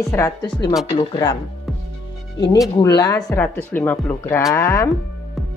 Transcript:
150 gram. Ini gula 150 gram.